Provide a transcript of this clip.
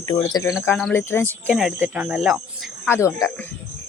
ഇട്ട് കൊടുത്തിട്ടുണ്ട്. കാരണം നമ്മൾ ഇത്രയും ചിക്കൻ എടുത്തിട്ടുണ്ടല്ലോ, അതുകൊണ്ട്.